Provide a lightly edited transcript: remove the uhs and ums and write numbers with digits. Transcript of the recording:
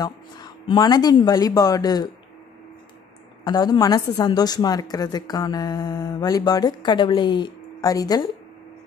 மனதின் வழிபாடு, அதாவது மனசு சந்தோஷமாக இருக்கிறதுக்கான வழிபாடு கடவுளை அறிதல்.